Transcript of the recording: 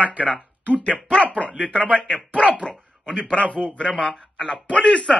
Kɛra, tout est propre, le travail est propre. On dit bravo vraiment à la police.